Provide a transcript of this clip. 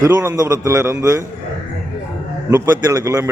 திருவனந்தபுரத்திலிருந்து 37 kilometre.